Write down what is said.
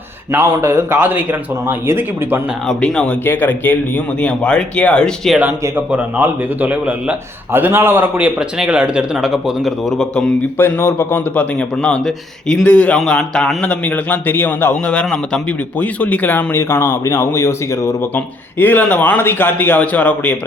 நான் உன்ட்ட எதுவும் காதலிக்கிறேன்னு சொன்னா எதுக்கு இப்படி பண்ண அப்படின்னு அவங்க கேட்குற கேள்வியும் வந்து என் வாழ்க்கையை அழிச்சிட்டியடான்னு கேட்க போகிற நாள் வெகு தொலைவில் இல்லை. அதனால வரக்கூடிய பிரச்சனைகள் அடுத்தடுத்து நடக்க போகுதுங்கிறது ஒரு பக்கம். இப்போ இன்னொரு பக்கம் வந்து பார்த்தீங்க அப்படின்னா வந்து இந்த அவங்க அண்ணன் தம்பிகளுக்கெல்லாம் தெரிய வந்து அவங்க வேற நம்ம தம்பி இப்படி பொய் சொல்லி கல்யாணம் பண்ணியிருக்கானோ அப்படின்னு அவங்க யோசிக்கிறது ஒரு பக்கம். இதில் அந்த வானதி கார்த்திகா வச்சு வரக்கூடிய